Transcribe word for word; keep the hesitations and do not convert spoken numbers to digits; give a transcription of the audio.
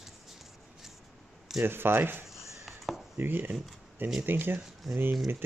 Yes, five. Do you get any, anything here? Any mythic?